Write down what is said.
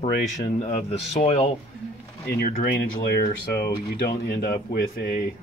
Separation of the soil in your drainage layer so you don't end up with a